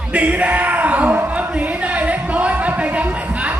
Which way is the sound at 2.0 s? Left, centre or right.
Right.